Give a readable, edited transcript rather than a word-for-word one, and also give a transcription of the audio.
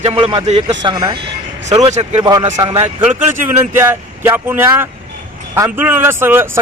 त्याच्यामुळे माझं एकच सांगणं आहे, सर्व शेतकरी भावांना सांगणं आहे, कळकळीची विनंती आहे की आपण ह्या आंदोलनाला.